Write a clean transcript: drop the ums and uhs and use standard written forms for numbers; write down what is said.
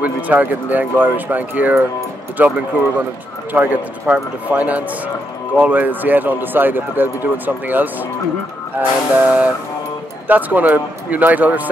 We'll be targeting the Anglo Irish Bank here. The Dublin crew are going to target the Department of Finance. Galway is yet undecided, but they'll be doing something else. And that's going to unite other